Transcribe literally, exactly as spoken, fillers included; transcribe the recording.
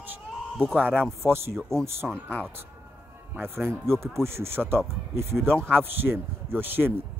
Boko Haram force your own son out. My friend, your people should shut up. If you don't have shame, your shame.